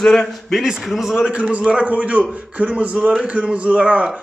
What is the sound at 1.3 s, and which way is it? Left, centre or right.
Speech, right.